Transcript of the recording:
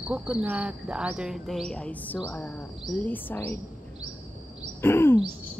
Coconut. The other day I saw a lizard.